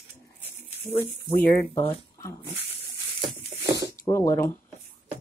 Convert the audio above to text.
It was weird, but I don't know. We're little.